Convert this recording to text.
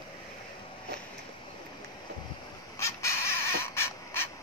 (no speech)